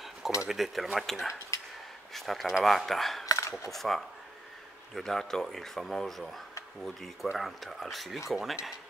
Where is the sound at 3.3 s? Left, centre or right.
Left.